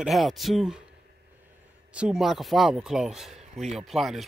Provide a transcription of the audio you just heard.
Have two microfiber cloths when you apply this.